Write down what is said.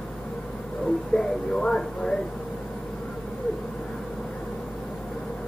Okay, you asked for it.